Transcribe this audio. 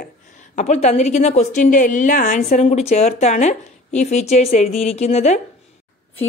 അപ്പോൾ തന്നിരിക്കുന്ന ക്വസ്റ്റ്യന്റെ എല്ലാ ആൻസറും കൂടി ചേർത്താണ് ഈ ഫീച്ചേഴ്സ് എഴുതിയിരിക്കുന്നത്.